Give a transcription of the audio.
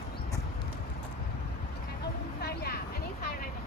เอาลุงทรายหยาบอันนี้ทรายอะไรเนี่ย